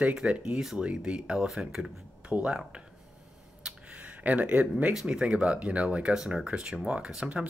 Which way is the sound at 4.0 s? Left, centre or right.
Right.